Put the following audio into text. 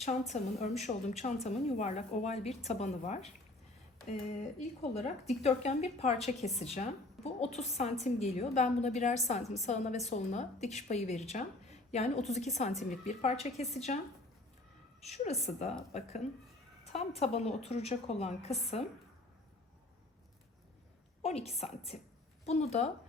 Çantamın, örmüş olduğum çantamın yuvarlak oval bir tabanı var. İlk olarak dikdörtgen bir parça keseceğim. Bu 30 santim geliyor. Ben buna birer santim sağına ve soluna dikiş payı vereceğim. Yani 32 santimlik bir parça keseceğim. Şurası da bakın tam tabana oturacak olan kısım 12 santim. Bunu da